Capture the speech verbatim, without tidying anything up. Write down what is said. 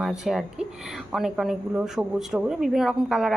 আছে আর কি, অনেক অনেকগুলো সবুজ টবুজ বিভিন্ন রকম কালার।